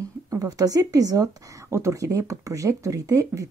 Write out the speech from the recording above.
В този епизод от Орхидеи под прожекторите ви